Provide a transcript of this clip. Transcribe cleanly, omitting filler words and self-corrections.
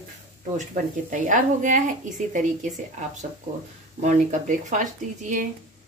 Toast बनके तैयार हो गया है। इसी तरीके से आप सबको मॉर्निंग का ब्रेकफास्ट दीजिए।